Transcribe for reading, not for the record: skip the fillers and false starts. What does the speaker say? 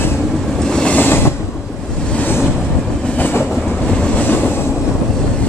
(no speech)